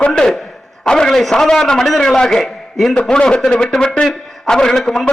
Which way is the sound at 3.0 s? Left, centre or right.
Centre.